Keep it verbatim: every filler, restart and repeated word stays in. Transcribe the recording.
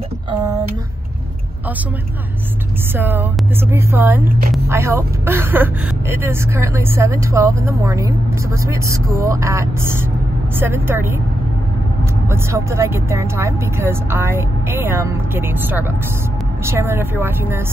Um, also my last. So this will be fun, I hope. It is currently seven twelve in the morning. I'm supposed to be at school at seven thirty. Let's hope that I get there in time because I am getting Starbucks. Shamlin, if you're watching this,